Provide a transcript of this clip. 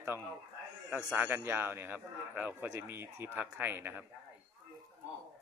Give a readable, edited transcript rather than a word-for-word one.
ต้อง รักษากันยาวเนี่ยครับ เราก็จะมีที่พักให้นะครับ